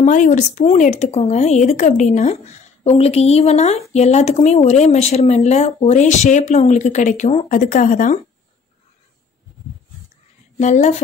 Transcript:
மாதிரி ஒரு ஸ்பூன் எடுத்துக்கோங்க. எதுக்கு அப்படின்னா உங்களுக்கு ஈவனாக எல்லாத்துக்குமே ஒரே மெஷர்மெண்ட்டில் ஒரே ஷேப்பில் உங்களுக்கு கிடைக்கும். அதுக்காக தான். நல்லா.